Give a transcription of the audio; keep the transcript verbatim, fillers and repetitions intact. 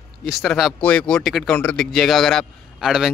इस तरफ आपको एक और टिकट काउंटर दिख जाएगा अगर आप एडवेंचर।